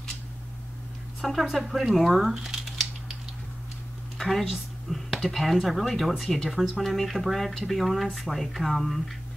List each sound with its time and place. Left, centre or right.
1.2 s speech: centre
4.2 s speech: centre